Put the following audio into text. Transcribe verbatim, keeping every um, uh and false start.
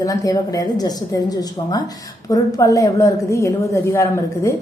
இதெல்லாம் தேவை கிடையாது, ஜஸ்ட் தெரிஞ்சு வச்சுக்கோங்க. பொருட்பாலில் எவ்வளோ இருக்குது? எழுபது அதிகாரம் இருக்குது.